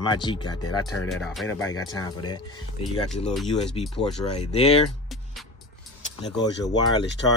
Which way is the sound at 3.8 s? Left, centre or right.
Left.